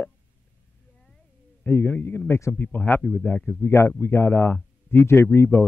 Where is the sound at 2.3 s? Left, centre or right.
Left.